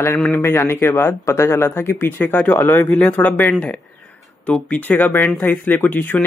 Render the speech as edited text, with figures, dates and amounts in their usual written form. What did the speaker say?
Alignment में जाने के बाद पता चला था कि पीछे का जो अलॉय व्हील है थोड़ा बेंड है, तो पीछे का बेंड था इसलिए कुछ इश्यू।